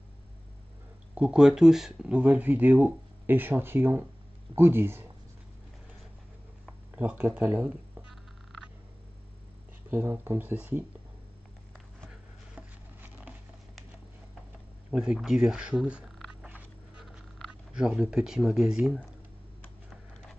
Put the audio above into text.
Coucou à tous, nouvelle vidéo échantillon goodies. Leur catalogue se présente comme ceci, avec diverses choses, genre de petits magazines.